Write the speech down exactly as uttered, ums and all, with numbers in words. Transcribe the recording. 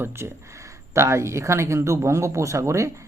হচ্ছে। তাই এখানে কিন্তু বঙ্গোপসাগরে।